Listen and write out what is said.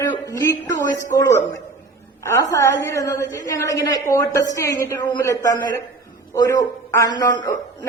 Leaked voice call വന്ന്. ആ സാഹചര്യം എന്താണെന്ന് വെച്ചാൽ, ഞങ്ങളിങ്ങനെ കോവിഡ് ടെസ്റ്റ് കഴിഞ്ഞിട്ട് റൂമിലെത്താൻ നേരം ഒരു അൺനോൺ.